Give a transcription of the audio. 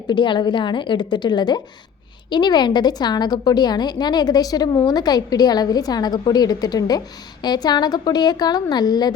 പിടി അളവിലാണ് എടുത്തിട്ടുള്ളത്. ഇനി വേണ്ടത് ചാണകപ്പൊടിയാണ്. ഞാൻ ഏകദേശം ഒരു 3 കൈപ്പിടി അളവിൽ ചാണകപ്പൊടി എടുത്തിട്ടുണ്ട്. ചാണകപ്പൊടിയേക്കാളും നല്ലത്